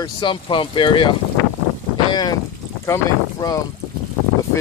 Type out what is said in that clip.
Sump pump area and coming from the